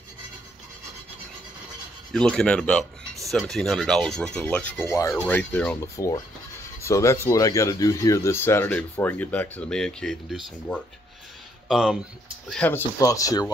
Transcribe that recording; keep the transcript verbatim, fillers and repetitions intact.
You're looking at about seventeen hundred dollars worth of electrical wire right there on the floor. So that's what I gotta do here this Saturday before I can get back to the man cave and do some work. Um, having some thoughts here.